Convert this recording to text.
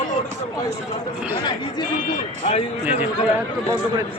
এই যে।